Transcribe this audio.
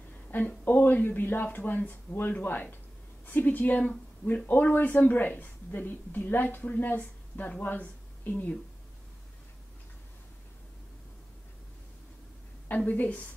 And all your beloved ones worldwide. CPTM will always embrace the delightfulness that was in you. And with this,